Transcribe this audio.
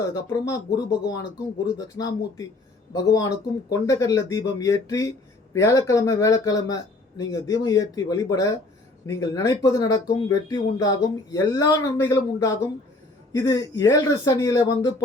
அதுக்கப்புறமா குரு பகவானுக்கும் குரு தட்சிணாமூர்த்தி பகவானுக்கும் கொண்டக்கடலை தீபம் ஏற்றி வியாழக்கிழமை வியாழக்கிழமை நீங்கள் தீபம் ஏற்றி வழிபட நீங்கள் நினைப்பது நடக்கும், வெற்றி உண்டாகும், எல்லா நன்மைகளும் உண்டாகும். இது ஏழரை சனியில் வந்து.